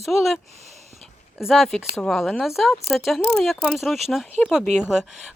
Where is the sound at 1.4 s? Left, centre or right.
Centre.